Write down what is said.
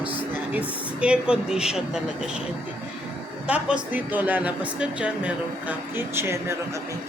Niya. It's air conditioned talaga siya. Hindi. Tapos dito, lalabas ka dyan, meron kang kitchen, meron kaming